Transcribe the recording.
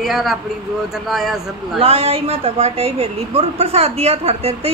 यार, अपनी जोत लाया, सब लाया। लाया ही मैं तो बाटा ही बेली, प्रसाद दिया था तेरे ते।